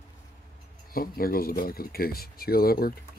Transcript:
Oh, there goes the back of the case. See how that worked?